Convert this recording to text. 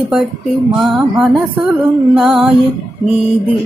పట్టి మా మనసులున్నాయి నీది.